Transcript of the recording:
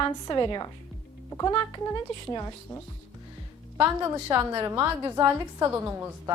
Garantisi veriyor. Bu konu hakkında ne düşünüyorsunuz? Ben danışanlarıma güzellik salonumuzda